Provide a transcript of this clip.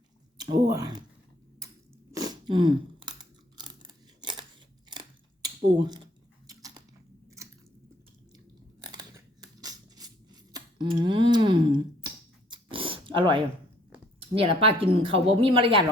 โอ้ ปู อร่อย เนี่ยแหละป้ากินข้าวบ่มีมารยาทหรอก